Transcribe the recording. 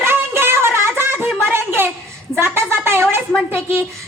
रहेंगे और आजाद ही मरेंगे. जाता जाता एवढेच म्हणते की.